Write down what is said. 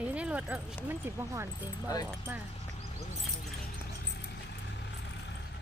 อยู่ในรถเออมันสิบ่ฮ้อนติบ่เอาออกมา